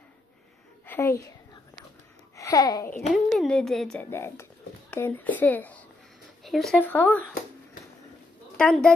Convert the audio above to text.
Hey. Hey. Den fish. Yusuf. Dan.